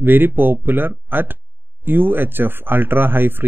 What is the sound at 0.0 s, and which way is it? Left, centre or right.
Speech, right.